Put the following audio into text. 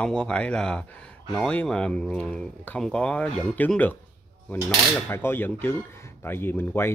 Không có phải là nói mà không có dẫn chứng được, mình nói là phải có dẫn chứng, tại vì mình quay.